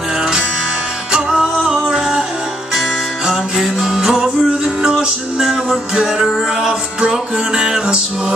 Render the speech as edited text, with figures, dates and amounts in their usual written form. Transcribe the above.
Now, alright, I'm getting over the notion that we're better off broken, and I swore.